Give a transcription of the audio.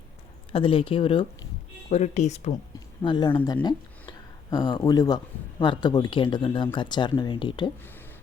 അതിലേക്ക് ഒരു ടീസ്പൂൺ നല്ലോണം തന്നെ ഉലുവ വറുത്ത് പൊടിക്കേണ്ടതുണ്ട് നമുക്ക് അച്ചാറിന് വേണ്ടിയിട്ട്.